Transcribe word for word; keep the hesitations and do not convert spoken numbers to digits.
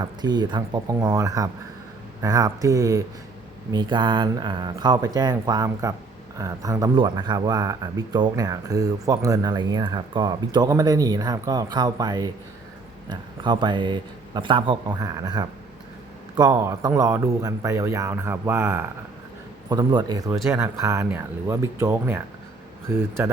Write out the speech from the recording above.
ที่ทางปปงนะครับ นะครับที่ มีการเข้าไปแจ้งความกับทางตำรวจนะครับ ว่าบิ๊กโจ๊กเนี่ยคือฟอกเงินอะไรเงี้ยนะครับ ก็บิ๊กโจ๊กก็ไม่ได้หนีนะครับ ก็เข้าไป เข้าไปรับทราบข้อกล่าวหานะครับ ก็ต้องรอดูกันไปยาวๆนะครับ ว่า พลตำรวจเอกสุรเชษฐ์หักพานเนี่ยหรือว่าบิ๊กโจ๊กเนี่ย คือจะ